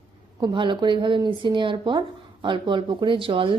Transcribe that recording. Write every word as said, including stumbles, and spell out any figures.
খুব ভালো করে এইভাবে মিশিয়ে নেওয়ার পর অল্প অল্প করে জল।